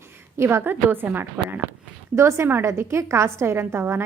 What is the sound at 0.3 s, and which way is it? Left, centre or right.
A woman's voice, right.